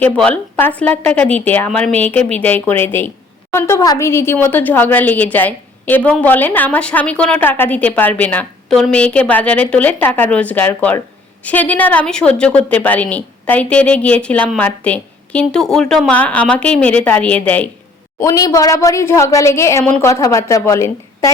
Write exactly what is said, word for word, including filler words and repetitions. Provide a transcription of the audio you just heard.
বল পাঁচ লাখ টাকা দিতে, আমার মেয়েকে বিদায় করে দেই। তখন তো ভাবি রীতিমতো ঝগড়া লেগে যায় এবং বলেন, আমার স্বামী কোনো টাকা দিতে পারবে না, তোর মেয়েকে বাজারে তুলে টাকা রোজগার কর। সেদিন আর আমি সহ্য করতে পারিনি, তাই তেড়ে গিয়েছিলাম মারতে, কিন্তু উল্টো মা আমাকেই মেরে তাড়িয়ে দেয়। উনি বরাবরই ঝগড়া লেগে এমন কথাবার্তা বলেন, তাই।